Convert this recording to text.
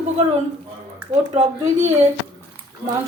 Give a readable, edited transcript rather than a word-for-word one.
উপকরণ ও টক দই দিয়ে মাংস।